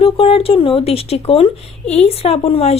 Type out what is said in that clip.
করার জন্য দৃষ্টিকোণ এই শ্রাবণ মাস।